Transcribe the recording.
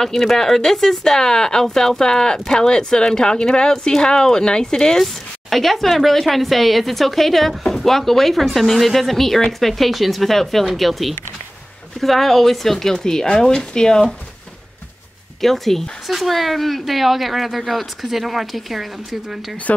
Talking about, or this is the alfalfa pellets that I'm talking about. See how nice it is? I guess what I'm really trying to say is it's okay to walk away from something that doesn't meet your expectations without feeling guilty. Because I always feel guilty. I always feel guilty. This is where they all get rid of their goats because they don't want to take care of them through the winter. So